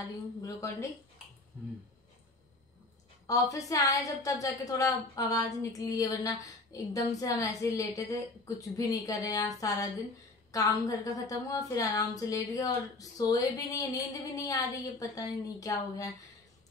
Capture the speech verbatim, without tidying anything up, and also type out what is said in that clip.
रही हूँ Glucon D. Office से आए जब तब जाके थोड़ा आवाज निकली है, वरना एकदम से हम ऐसे ही लेटे थे, कुछ भी नहीं कर रहे हैं आज सारा दिन। काम घर का खत्म हुआ, फिर आराम से लेट गए और सोए भी नहीं है, नींद भी नहीं आ रही है, पता नहीं क्या हो गया है।